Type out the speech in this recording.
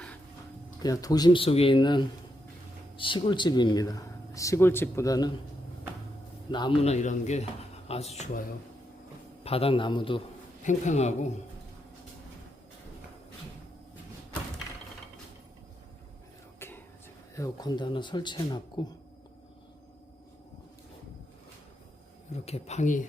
그냥 도심 속에 있는 시골집입니다. 시골집보다는 나무나 이런 게 아주 좋아요. 바닥 나무도 팽팽하고 이렇게 에어컨도 하나 설치해 놨고 이렇게 방이.